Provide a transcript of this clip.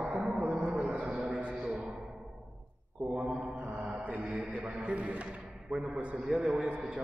¿Cómo podemos relacionar esto con el Evangelio? Bueno, pues el día de hoy escuchamos.